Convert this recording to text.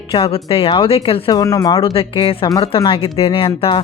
ಹೆಚ್ಚಾಗುತ್ತೆ, ಯಾವುದೇ ಕೆಲಸವನ್ನು ಮಾಡುವುದಕ್ಕೆ ಸಮರ್ಥನಾಗಿದ್ದೇನೆ ಅಂತ.